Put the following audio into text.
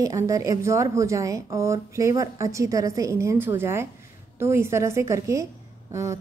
अंदर एब्जॉर्ब हो जाए और फ्लेवर अच्छी तरह से इन्हेंस हो जाए। तो इस तरह से करके।